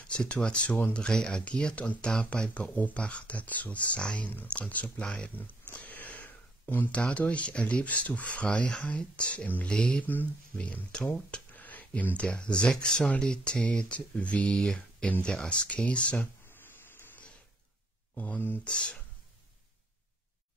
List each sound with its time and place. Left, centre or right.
0.1 s speech: left
1.0 s speech: centre
5.0 s speech: centre
5.8 s a sound: left
6.9 s speech: left
11.5 s a sound: left
12.2 s speech: left
18.1 s speech: left
18.6 s speech: centre